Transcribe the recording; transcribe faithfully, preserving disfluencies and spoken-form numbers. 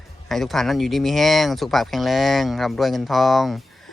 ให้ทุกท่านนั้นอยู่ดีมีแห้งสุขภาพแข็งแรงร่ำรวยเงินทอง